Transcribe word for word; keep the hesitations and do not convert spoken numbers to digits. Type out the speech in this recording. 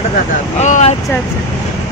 ও আচ্ছা আচ্ছা।